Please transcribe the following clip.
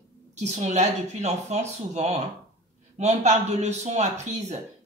qui sont là depuis l'enfance souvent, hein. Moi, on parle de leçons apprises.